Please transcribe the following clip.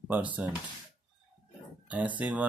ऐसे।